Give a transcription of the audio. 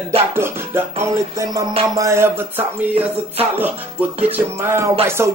Doctor. The only thing my mama ever taught me as a toddler was get your mind right so.